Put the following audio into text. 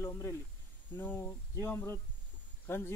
અમરેલીનું જીવામૃત ઘન.